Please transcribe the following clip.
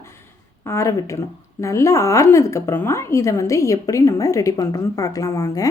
ஆற விட்டுறணும். நல்லா ஆறுனதுக்கப்புறமா இதை வந்து எப்படி நம்ம ரெடி பண்ணுறோன்னு பார்க்கலாம் வாங்க.